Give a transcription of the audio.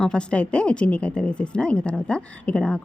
First అయితే చిన్నికి అయితే వేసేసిన. ఇంకా తర్వాత ఇక్కడ.